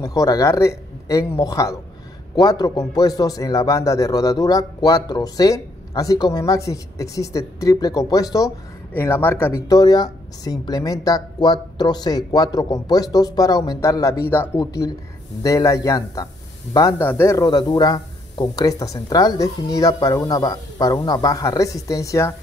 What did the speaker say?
Mejor agarre en mojado. 4 compuestos en la banda de rodadura 4C. Así como en Maxxis existe triple compuesto, en la marca Victoria se implementa 4C, 4 compuestos para aumentar la vida útil de la llanta. Banda de rodadura con cresta central definida para una baja resistencia.